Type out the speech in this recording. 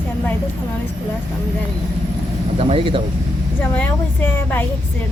আমি বাড়িতে আসলাম, আমি স্কুলে আসলাম, আমি জানি না। আর জামাই কিতা কইছে? জামাইও কইছে বাইক অ্যাক্সিডেন্ট।